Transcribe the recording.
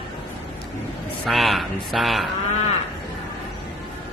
มันซ่ามันซ่า อ่า